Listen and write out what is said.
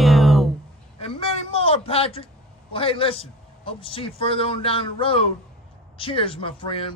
And many more, Patrick. Well, hey, listen. Hope to see you further on down the road. Cheers, my friend.